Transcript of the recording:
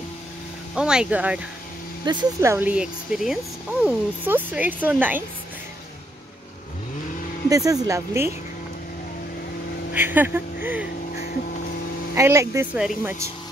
Oh my god, this is lovely experience. Oh, so sweet, so nice. This is lovely. I like this very much.